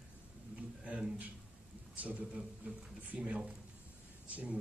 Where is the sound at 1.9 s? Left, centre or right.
Right.